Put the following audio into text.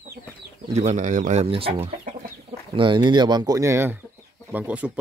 Gimana ayam-ayamnya semua? Nah, ini dia bangkoknya ya. Bangkok super.